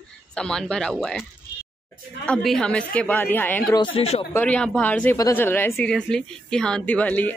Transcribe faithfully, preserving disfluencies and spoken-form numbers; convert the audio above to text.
सामान भरा हुआ है। अभी हम इसके बाद यहाँ आए हैं ग्रोसरी शॉप पर। यहाँ बाहर से ही पता चल रहा है सीरियसली कि हाँ दिवाली।